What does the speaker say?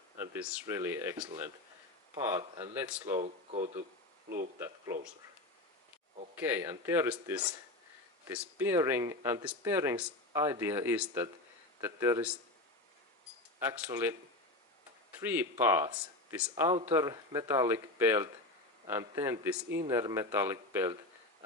And this is really excellent part, and let's go to look that closer. Okay, and there is this bearing, and this bearing's idea is that there is actually three parts: this outer metallic belt, and then this inner metallic belt,